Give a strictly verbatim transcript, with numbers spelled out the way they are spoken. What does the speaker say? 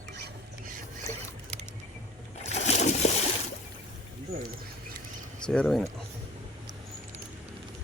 ചെറുമീൻ.